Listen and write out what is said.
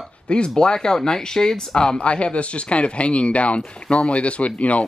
These blackout nightshades, I have this just kind of hanging down. Normally this would, you know,